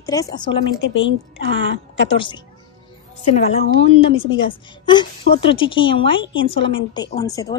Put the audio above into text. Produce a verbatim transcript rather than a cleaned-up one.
Tres a solamente veinte, a catorce. Se me va la onda, mis amigas. Ah, otro D K N Y en solamente once dólares.